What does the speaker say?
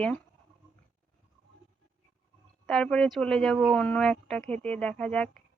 তারপরে চলে যাব অন্য একটা খেতে, দেখা যাক।